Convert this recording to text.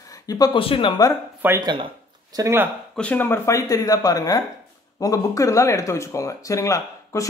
இப்போ question number 5 கண்ணா. சரிங்களா? Question number 5 தெரியுதா பாருங்க. உங்கள் புக் இருந்தாலும் எடுத்து வச்சுக்கோங்க. சரிங்களா? கொஸ்டின்